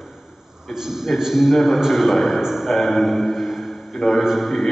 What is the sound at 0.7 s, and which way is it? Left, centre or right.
A man's voice, centre.